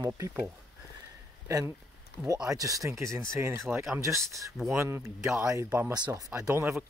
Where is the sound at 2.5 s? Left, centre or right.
Right.